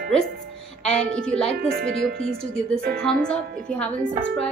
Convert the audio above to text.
Wrists. And if you like this video, please do give this a thumbs up. If you haven't subscribed,